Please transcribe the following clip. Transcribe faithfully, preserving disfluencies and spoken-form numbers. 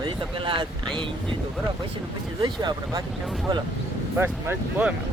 હજી તો પેલા અહીંયા એન્જોય તો કરો, પછી ને પછી જોઈશું આપણે. બાકી તમે બોલો. બસ બસ.